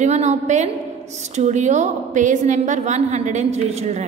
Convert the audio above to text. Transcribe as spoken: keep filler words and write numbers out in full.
Everyone open studio page number one hundred and three children.